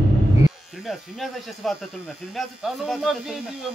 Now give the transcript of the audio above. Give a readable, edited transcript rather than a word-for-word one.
Filmează, filmează aici să vadă toată lumea, filmează să vadă Dar nu mă toată lumea. Vede eu.